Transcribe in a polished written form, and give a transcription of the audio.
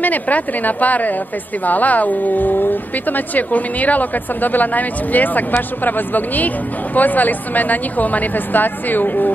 Mene pratili na par festivala, u Pitomači je kulminiralo kad sam dobila najveći pljesak baš upravo zbog njih. Pozvali su me na njihovu manifestaciju u